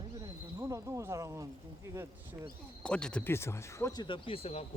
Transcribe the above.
눈 어두운 사람은 이거 꽃이 더 비싸가지고. 꽃이 더 비싸갖고.